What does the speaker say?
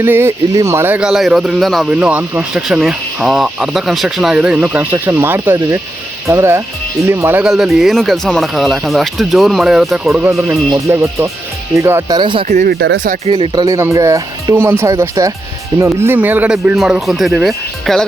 ಇಲ್ಲಿ ಮಳೆಗಾಲ ಇರೋದ್ರಿಂದ ನಾವು ಇನ್ನೂ ಆನ್ ಕನ್ಸ್ಟ್ರಕ್ಷನ್, ಅರ್ಧ ಕನ್ಸ್ಟ್ರಕ್ಷನ್ ಆಗಿದೆ, ಇನ್ನೂ ಕನ್ಸ್ಟ್ರಕ್ಷನ್ ಮಾಡ್ತಾ ಇದ್ದೀವಿ. ಯಾಕಂದರೆ ಇಲ್ಲಿ ಮಳೆಗಾಲದಲ್ಲಿ ಏನೂ ಕೆಲಸ ಮಾಡೋಕ್ಕಾಗಲ್ಲ, ಯಾಕಂದರೆ ಅಷ್ಟು ಜೋರು ಮಳೆ ಇರುತ್ತೆ. ಕೊಡಗು ಅಂದರೆ ನಿಮ್ಗೆ ಮೊದಲೇ ಗೊತ್ತು. ಈಗ ಟೆರೆಸ್ ಹಾಕಿದ್ದೀವಿ. ಟೆರೆಸ್ ಹಾಕಿ ಲಿಟ್ರಲಿ ನಮಗೆ 2 ಮಂತ್ಸ್ ಆಯ್ತು ಅಷ್ಟೇ. ಇನ್ನು ಇಲ್ಲಿ ಮೇಲ್ಗಡೆ ಬಿಲ್ಡ್ ಮಾಡಬೇಕು ಅಂತ ಇದ್ದೀವಿ. ಕೆಳಗಡೆ.